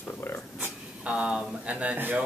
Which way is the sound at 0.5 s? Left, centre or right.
Centre.